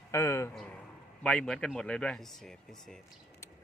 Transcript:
เออ เออ ใบเหมือนกันหมดเลยด้วย พิเศษพิเศษ